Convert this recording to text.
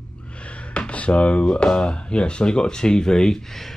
So yeah, so you got a TV.